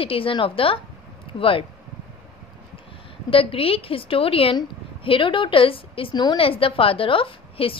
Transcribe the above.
Citizen of the world. The Greek historian Herodotus is known as the father of history.